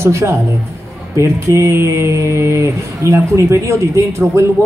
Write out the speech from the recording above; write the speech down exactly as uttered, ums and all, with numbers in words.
Sociale, perché in alcuni periodi dentro quel luogo